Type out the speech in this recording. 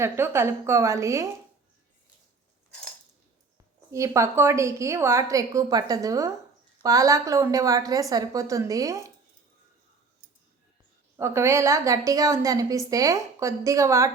కలుపుకోవాలి. ఈ పకోడీకి వాటర్ ఎక్కువ పట్టదు, పాలాకులో ఉండే వాటరే సరిపోతుంది. ఒకవేళ గట్టిగా ఉంది అనిపిస్తే కొద్దిగా వాటర్.